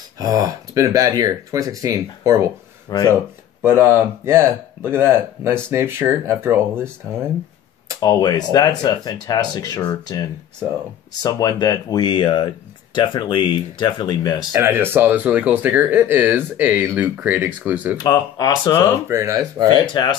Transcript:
Oh, it's been a bad year. 2016. Horrible. Right. So, but yeah, look at that. Nice Snape shirt after all this time. Always. That's a fantastic shirt, and so someone that we definitely, definitely miss. And I just saw this really cool sticker. It is a Loot Crate exclusive. Oh, awesome. So, very nice. All right. Fantastic.